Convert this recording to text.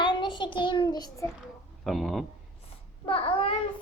Anne şekerim düştü. Tamam. Bağlar.